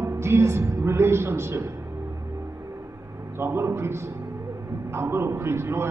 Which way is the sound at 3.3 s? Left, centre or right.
Right.